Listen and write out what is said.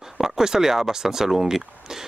Ma questa li ha abbastanza lunghi.